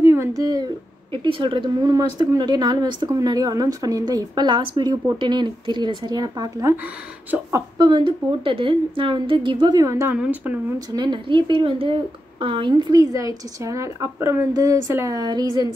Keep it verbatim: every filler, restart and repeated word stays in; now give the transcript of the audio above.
வந்து எப்படி சொல்கிறது, மூணு மாதத்துக்கு முன்னாடியோ நாலு மாதத்துக்கு முன்னாடியோ அனௌன்ஸ் பண்ணியிருந்தேன். எப்போ லாஸ்ட் வீடியோ போட்டேன்னே எனக்கு தெரியல, சரியாக நான் பார்க்கல. ஸோ அப்போ வந்து போட்டது நான் வந்து கிவ் அவே வந்து அனௌன்ஸ் பண்ணணும்னு சொன்னேன். நிறைய பேர் வந்து இன்க்ரீஸ் ஆகிடுச்சு சேனல். அப்புறம் வந்து சில ரீசன்ஸ்.